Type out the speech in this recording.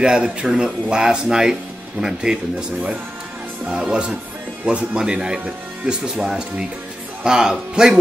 The tournament last night, when I'm taping this anyway. It wasn't Monday night, but this was last week. Played.